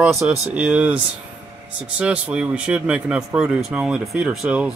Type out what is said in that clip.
Process is successfully, we should make enough produce not only to feed ourselves,